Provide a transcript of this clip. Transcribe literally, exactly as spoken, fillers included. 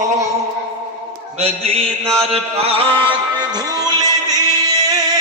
মদিনার পাক ধুলি দিয়ে।